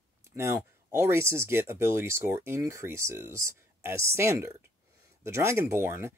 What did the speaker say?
Now, all races get ability score increases as standard. The Dragonborn